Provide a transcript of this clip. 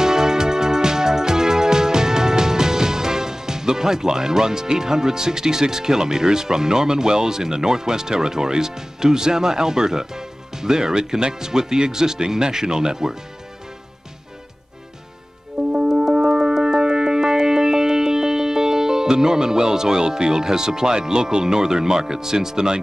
The pipeline runs 866 kilometers from Norman Wells in the Northwest Territories to Zama, Alberta. There it connects with the existing national network. The Norman Wells oil field has supplied local northern markets since the